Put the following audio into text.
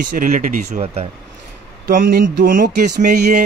Related issue आता है। तो हम इन दोनों केस में ये